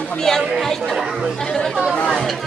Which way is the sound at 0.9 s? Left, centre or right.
Centre.